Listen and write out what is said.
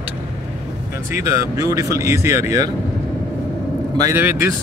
You can see the beautiful ECR here. By the way, this